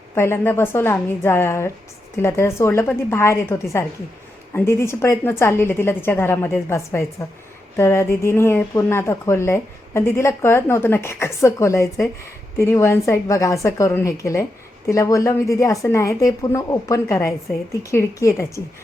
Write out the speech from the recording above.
पहिल्यांदा बसवलं आम्ही तिला त्याला सोडलं, पण ती बाहेर येत होती सारखी. आणि दिदीचे प्रयत्न चाललेले तिला तिच्या घरामध्येच बसवायचं. तर दिदीने हे पूर्ण आता खोललं आहे, पण दिदीला कळत नव्हतं नक्की कसं खोलायचं आहे. तिने वन साईड बघा असं करून हे केलं आहे. तिला बोललं मी, दिदी असं नाही, ते पूर्ण ओपन करायचं आहे, ती खिडकी आहे त्याची.